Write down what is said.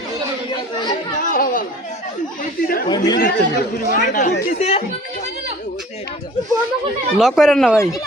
Lock করেন না ভাই।